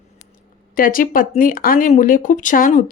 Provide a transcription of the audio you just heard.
त्याची पत्नी आणि मुले खूप छान होती.